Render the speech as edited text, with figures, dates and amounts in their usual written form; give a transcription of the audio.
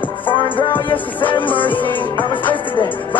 Foreign girl, yeah, she said mercy. I'm a space cadet.